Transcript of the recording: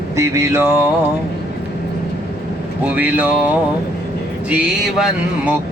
దివిలో భువిలో జీవన్ముక్తి.